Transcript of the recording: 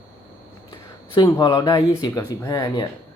ซึ่งพอเราได้ 20 กับ 15 เนี่ย